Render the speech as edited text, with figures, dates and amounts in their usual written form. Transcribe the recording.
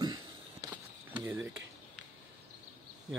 ये देखें।